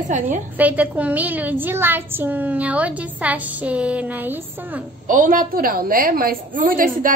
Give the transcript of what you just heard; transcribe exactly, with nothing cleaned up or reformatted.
Sarinha? Feita com milho de latinha ou de sachê, não é isso, mãe? Ou natural, né? Mas muitas cidades